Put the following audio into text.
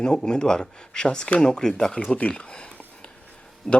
उमेदवार शासकीय नोकरीत दाखल होतील.